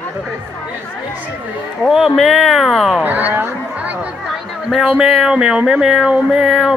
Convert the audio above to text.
Oh, meow. Meow, meow, meow, meow, meow, meow.